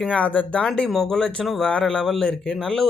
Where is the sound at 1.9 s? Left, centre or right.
Centre.